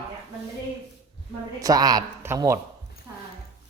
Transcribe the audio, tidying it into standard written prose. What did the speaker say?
มันไม่ได้ สะอาดทั้งหมด ใช่